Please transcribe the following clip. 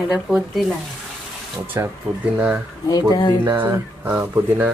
ଏଇଟା ପୁଦିନା। ଆଚ୍ଛା, ପୁଦିନା। ଏଇଟା ପୁଦିନା, ହଁ, ପୁଦିନା।